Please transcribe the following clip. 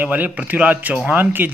वाले पृथ्वीराज चौहान के।